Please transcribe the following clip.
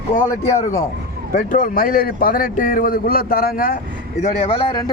குவாலிட்டியாக இருக்கும். Petrol mileage 18-20க்குள்ளே தராங்க. இதோடைய விலை 2.